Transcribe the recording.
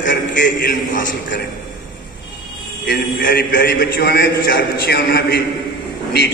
करके इल्म हासिल करें। इन प्यारी प्यारी बच्चियों ने, चार बच्चियां, उन्होंने भी नीट।